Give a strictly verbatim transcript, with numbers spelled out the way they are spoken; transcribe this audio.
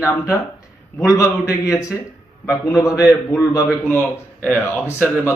নামটা ভুলভাবে উঠে গিয়েছে বা কোনোভাবে ভুলভাবে কোনো অফিসারের।